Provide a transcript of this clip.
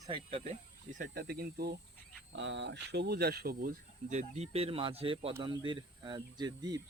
সাইডটাতে কিন্তু সবুজ আর সবুজ, যে দ্বীপের মাঝে পদ্মানদীর যে দ্বীপ,